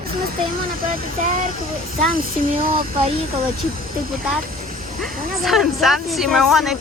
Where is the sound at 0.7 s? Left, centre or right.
Right.